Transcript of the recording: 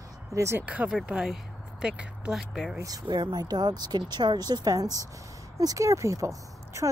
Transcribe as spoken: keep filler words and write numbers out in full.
It isn't covered by thick blackberries where my dogs can charge the fence and scare people. Trust.